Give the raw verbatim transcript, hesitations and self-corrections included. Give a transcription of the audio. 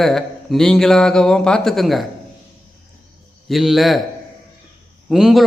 நீங்களாகவும் பார்த்துக்குங்க. இல்லை உங்களோட.